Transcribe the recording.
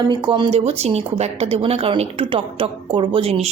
আমি কম দেবো, চিনি খুব একটা দেবো না, কারণ একটু টক টক করবো জিনিস।